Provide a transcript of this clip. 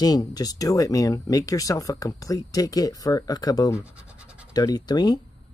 Just do it, man. Make yourself a complete ticket for a kaboom. 33.